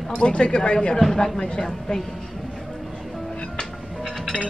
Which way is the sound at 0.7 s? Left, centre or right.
Left.